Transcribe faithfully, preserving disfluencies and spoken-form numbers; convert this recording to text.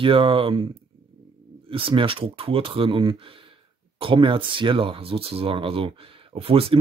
Hier ähm, ist mehr Struktur drin und kommerzieller sozusagen. Also, obwohl es immer